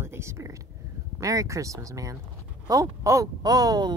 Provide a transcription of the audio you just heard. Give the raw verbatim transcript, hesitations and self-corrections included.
Holiday spirit. Merry Christmas, man. Ho, ho, ho!